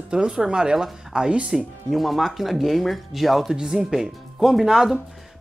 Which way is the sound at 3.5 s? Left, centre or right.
Centre.